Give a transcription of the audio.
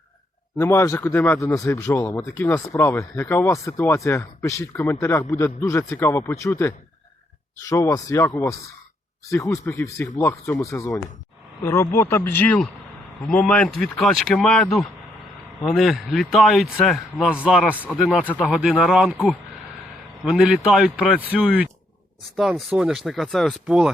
Немає вже куди меду носити бджолам. Отакі в нас справи. Яка у вас ситуація? Пишіть в коментарях, буде дуже цікаво почути, що у вас, як у вас. Всіх успіхів, всіх благ в цьому сезоні. Робота бджіл в момент відкачки меду. Вони літають, це у нас зараз 11 година ранку. Вони літають, працюють. Стан соняшника, це ось поле.